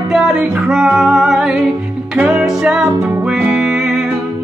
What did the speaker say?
Daddy cry and curse at the wind.